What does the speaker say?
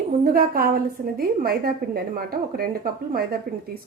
ముందుగా కావలసినది మైదా పిండి అనమాట. ఒక 2 కప్పులు మైదా పిండి.